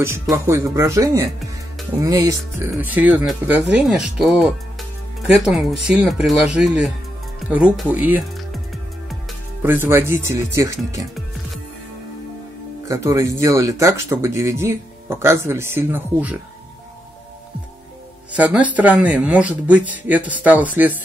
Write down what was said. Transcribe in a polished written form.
Очень плохое изображение. У меня есть серьезное подозрение, что к этому сильно приложили руку и производители техники, которые сделали так, чтобы DVD показывали сильно хуже. С одной стороны, может быть, это стало следствием.